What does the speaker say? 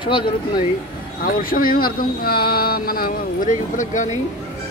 ఉత్సవాలు జరుగుతున్నాయి. ఆ వృక్షం ఏమి అర్థం మన ఊరేగింపులకు కానీ.